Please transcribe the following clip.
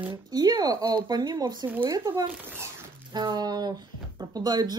И помимо всего этого, пропадает.